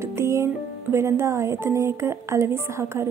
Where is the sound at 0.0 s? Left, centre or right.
Right.